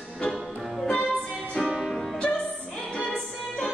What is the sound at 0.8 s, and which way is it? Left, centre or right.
Music, centre.